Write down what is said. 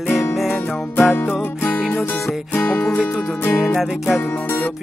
Les mène en bateau, hypnotisé, on pouvait tout donner, elle n'avait qu'à demander.